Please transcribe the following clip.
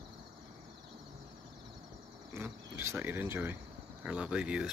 Well, I just thought you'd enjoy our lovely view this